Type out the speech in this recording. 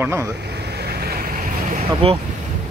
കൊണ്ടുവന്നത്. അപ്പോൾ